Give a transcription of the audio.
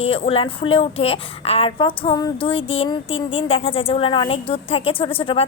উলান ফুলে ওঠে। আর প্রথম 2 দিন 3 দিন দেখা যায় যে উলানে অনেক দুধ থাকে, ছোট ছোট।